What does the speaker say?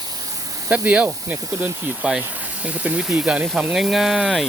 แป๊บเดียวเนี่ยคุณก็เดินฉีดไปนี่คือเป็นวิธีการที่ทำง่ายๆ